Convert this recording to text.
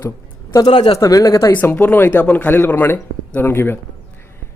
तर चला, जास्त वेळ न घेता ही संपूर्ण माहिती आपण खालीलप्रमाणे जाणून घेऊयात.